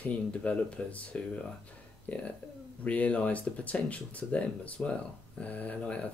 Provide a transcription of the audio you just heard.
Keen developers who realise the potential to them as well. And I